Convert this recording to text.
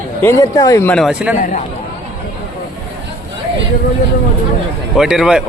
ఏం చెప్తాం మనం అసిన? 1.20.